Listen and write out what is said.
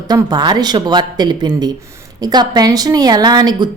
భారీ శుభవార్త తెలిపింది. ఇక పెన్షన్ ఎలా అని.